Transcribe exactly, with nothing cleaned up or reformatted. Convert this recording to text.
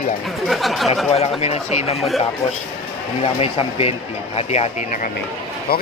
Lang. Nagkuha lang kami ng cinnamon tapos bumili kami isang twenty. Hati-hati na kami. Okay.